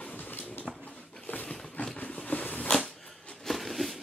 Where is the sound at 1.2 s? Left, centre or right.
Left.